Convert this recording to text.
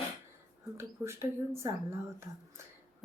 आणि तो पुष्ट घेऊन चालला होता.